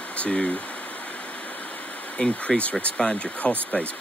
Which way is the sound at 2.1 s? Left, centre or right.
Left.